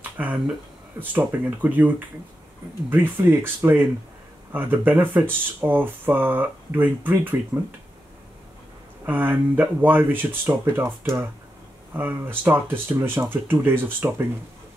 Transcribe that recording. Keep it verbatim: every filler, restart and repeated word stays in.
And stopping it. Could you briefly explain uh, the benefits of uh, doing pre-treatment and why we should stop it after, uh, start the stimulation after two days of stopping?